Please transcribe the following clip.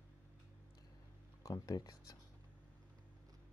Context.